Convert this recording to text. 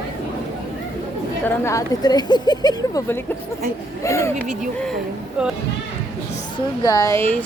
Tara na, Ate Trey. Babalik na. Ay, nagbi-video ko kayo. So guys,